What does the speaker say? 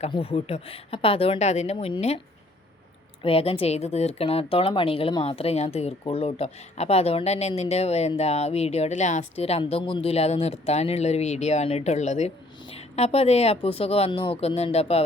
പോകും കേട്ടോ. അപ്പോൾ അതുകൊണ്ട് അതിന്റെ മുന്നേ വേഗം ചെയ്ത് തീർക്കണത്തോളം പണികൾ മാത്രമേ ഞാൻ തീർക്കുള്ളൂ കേട്ടോ. അപ്പോൾ അതുകൊണ്ട് തന്നെ ഇതിന്റെ വീഡിയോയുടെ ലാസ്റ്റ് ഒരു അന്തം കുന്തുമില്ലാതെ നിർത്താനുള്ളൊരു വീഡിയോ ആണ് കേട്ടോ ഉള്ളത്. അപ്പോൾ അതേ അപ്പൂസൊക്കെ വന്ന് നോക്കുന്നുണ്ട്. അപ്പോൾ.